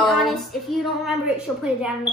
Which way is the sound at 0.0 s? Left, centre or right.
Centre.